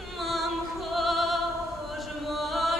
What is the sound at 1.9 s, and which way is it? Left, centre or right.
Chant, centre.